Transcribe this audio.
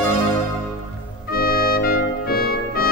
(no speech)